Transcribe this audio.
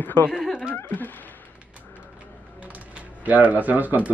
Claro, lo hacemos con tu